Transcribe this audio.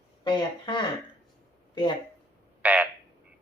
858 8